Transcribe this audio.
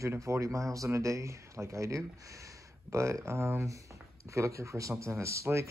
140 miles in a day like I do. But if you're looking for something that's slick,